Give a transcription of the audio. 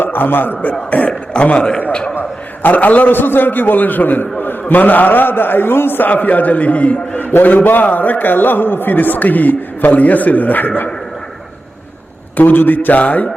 আমার অ্যাড, আমার অ্যাড। আর আল্লাহ রসুল কি বলেন শোনেন, মান আরাদা আইয়ুনসা ফি আজালিহি ওয়া ইউবারাকা লাহু ফি রিজকিহি ফালিয়াসিল রাহিমা। কেউ যদি চায়